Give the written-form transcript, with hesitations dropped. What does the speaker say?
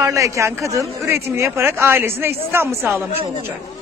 Tarla eken kadın üretimini yaparak ailesine istihdam mı sağlamış olacak?